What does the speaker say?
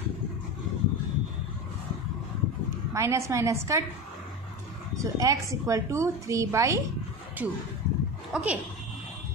Minus minus cut. So x equal to 3 by 2. Okay.